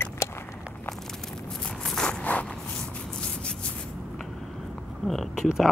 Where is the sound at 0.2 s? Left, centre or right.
Left.